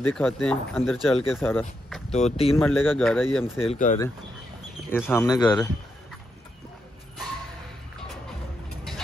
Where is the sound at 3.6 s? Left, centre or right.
Left.